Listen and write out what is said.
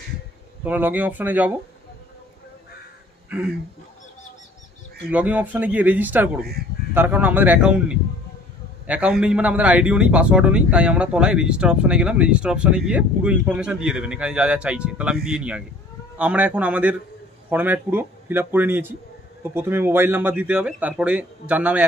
তো আমরা log in অপশানে যাব, লগ ইন অপশানে গিয়ে রেজিস্টার করব। তার কারণ আমাদের অ্যাকাউন্ট নেই, অ্যাকাউন্ট নেই মানে আমাদের আইডিও নেই, পাসওয়ার্ডও নেই। তাই আমরা তলায় রেজিস্টার অপশানে গেলাম। রেজিস্টার অপশানে গিয়ে পুরো ইনফরমেশান দিয়ে দেবেন, এখানে যা যা চাইছে। তাহলে আমি দিয়ে নিই আগে। আমরা এখন আমাদের ফরম্যাট পুরো ফিল আপ করে নিয়েছি। তো প্রথমে মোবাইল নাম্বার দিতে হবে, তারপরে যার নামে।